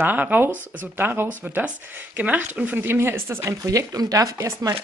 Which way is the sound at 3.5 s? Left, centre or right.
Right.